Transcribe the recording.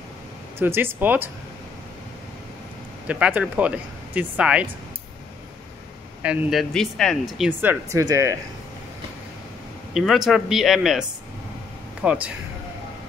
To this port, the battery port, this side, and this end insert to the inverter BMS port.